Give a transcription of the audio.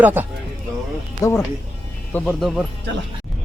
Dobro. Dobro, dobro.